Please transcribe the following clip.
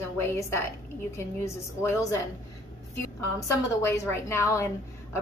And ways that you can use these oils, and some of the ways right now in a